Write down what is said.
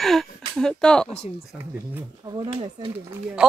到。 3.1。啊，无咱来3.1啊。